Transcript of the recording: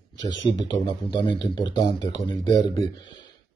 C'è subito un appuntamento importante con il derby.